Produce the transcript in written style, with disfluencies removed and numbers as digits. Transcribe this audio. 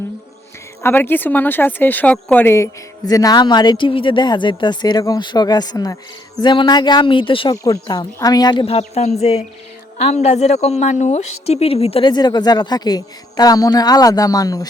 আবার কিছু মানুষ আছে শখ করে যে না আমার এই টিভিতে দেখা যাইতেছে, এরকম শখ আছে না। যেমন আগে আমি তো শখ করতাম, আমি আগে ভাবতাম যে আমরা যেরকম মানুষ টিভির ভিতরে যেরকম যারা থাকে তারা মনে হয় আলাদা মানুষ।